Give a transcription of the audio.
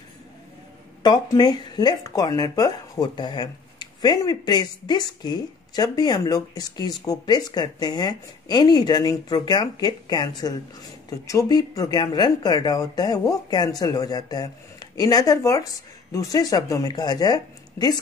Top में left corner पर होता है। When we press this key, जब भी हम लोग इस कीज को प्रेस करते हैं, any running program get cancelled, तो जो भी प्रोग्राम रन कर रहा होता है वो कैंसिल हो जाता है। In other words, दूसरे शब्दों में कहा जाए, दिस